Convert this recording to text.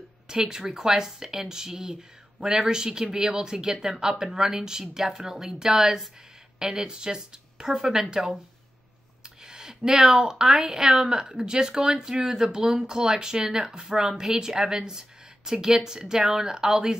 Takes requests, and she, whenever she can be able to get them up and running, she definitely does. And it's just perfecto. Now, I am just going through the Bloom collection from Paige Evans to get down all these.